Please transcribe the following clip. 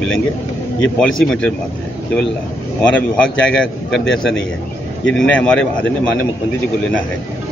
मिलेंगे। ये policy matter बात है, केवल हमारा विभाग चाहेगा कर दे ऐसा नहीं है। ये निर्णय हमारे आदरणीय माननीय मुख्यमंत्री जी को लेना है।